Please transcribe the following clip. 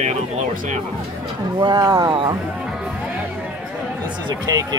On the lower salmon. Wow. This is a cake.